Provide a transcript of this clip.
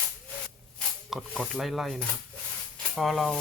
กดกดไล่ๆนะครับ พอเรา